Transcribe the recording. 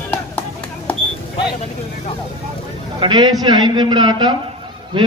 கடைசி 5 நிமிட ஆட்டம்.